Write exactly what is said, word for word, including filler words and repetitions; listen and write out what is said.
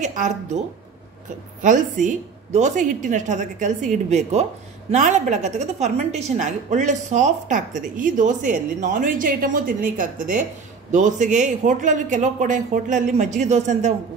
ಅರ್ದು ಕಲಸಿ ದೋಸೆ ಹಿಟ್ಟಿನಷ್ಟು ಅದಕ್ಕೆ ಕಲಸಿ ಇಡಬೇಕು. ನಾಳೆ ಬೆಳಗ್ಗೆ ತೆಗೆದು ಫರ್ಮೆಂಟೇಷನ್ ಆಗಿ ಒಳ್ಳೆ ಸಾಫ್ಟ್ ಆಗ್ತದೆ. ಈ ದೋಸೆಯಲ್ಲಿ non veg item ತಿನ್ನಲಿಕ್ಕಾಗ್ತದೆ. ದೋಸೆಗೆ ಹೋಟ್ಲಲ್ಲಿ ಕೆಲವು ಕಡೆ ಹೋಟ್ಲಲ್ಲಿ ಮಜ್ಜಿಗೆ ದೋಸೆ ಅಂತ.